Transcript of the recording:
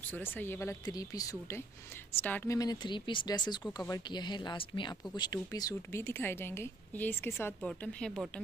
खूबसूरत सा ये वाला 3 पीस सूट है। स्टार्ट में मैंने 3 पीस ड्रेसेस को कवर किया है, लास्ट में आपको कुछ 2 पीस सूट भी दिखाए जाएंगे। ये इसके साथ बॉटम है, बॉटम।